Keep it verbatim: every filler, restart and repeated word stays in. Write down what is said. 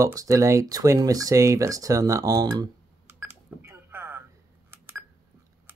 Box delay, twin receive, let's turn that on. Confirm.